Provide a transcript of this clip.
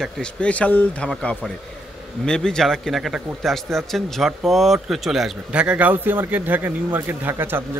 একটা স্পেশাল ধামাকা অফারে। মেবি যারা কেনাকাটা করতে আসতে যাচ্ছেন ঝটপট করে চলে আসবেন। Dhaka Gausia market, Dhaka new market, Dhaka Chandni.